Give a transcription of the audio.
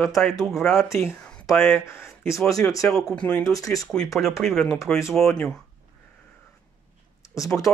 Da taj dug vrati, pa je izvozio celokupnu industrijsku i poljoprivrednu proizvodnju. Zbog toga